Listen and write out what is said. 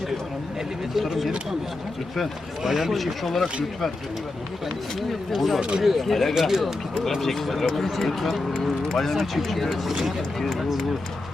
Muhtarım gelin. Lütfen. Bayan bir çiftçi olarak lütfen. Lütfen. Bayan bir çiftçi.